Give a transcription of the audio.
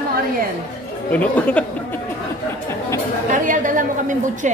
Mo, Ariel. Ano? Ariel, dala mo kami butche.